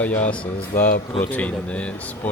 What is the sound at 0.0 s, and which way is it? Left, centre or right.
Speech, left.